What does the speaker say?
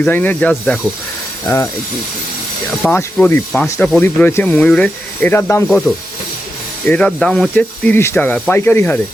ডিজাইনের জাস্ট দেখো, পাঁচ প্রদীপ, পাঁচটা প্রদীপ রয়েছে ময়ূরের। এটার দাম কত? এটার দাম হচ্ছে 30 টাকা পাইকারি হারে।